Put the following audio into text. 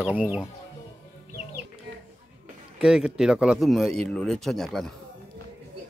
ကမူ ကဲကတ့လီၤကီလီၤသူမ့ၢ်အံၤလိာ်လၢဆီညၣ်ကျါနီၤ.